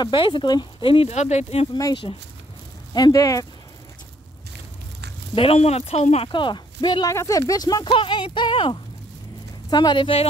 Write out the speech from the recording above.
Basically, they need to update the information. And that they don't want to tow my car. But like I said, bitch, my car ain't there. Somebody, if they